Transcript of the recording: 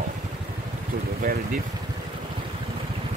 To the very deep.